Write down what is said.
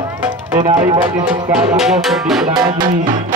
دے نال ہی بہت ہی ستکار یوگ سندیپ رانا جی۔